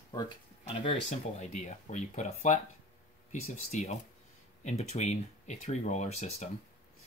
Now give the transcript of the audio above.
Work on a very simple idea where you put a flat piece of steel in between a three-roller system.